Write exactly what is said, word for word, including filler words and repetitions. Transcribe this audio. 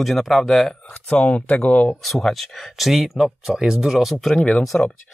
Ludzie naprawdę chcą tego słuchać. Czyli, no co, jest dużo osób, które nie wiedzą, co robić.